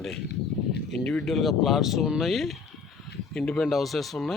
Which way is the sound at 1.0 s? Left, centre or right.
Centre.